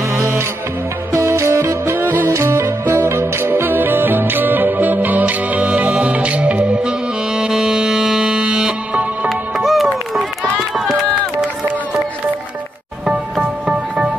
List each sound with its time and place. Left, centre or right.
0.1 s music: right
2.0 s music: right
2.2 s music: right; by 9.0 s centre
9.3 s music: centre
10.7 s run: centre
13.0 s music: centre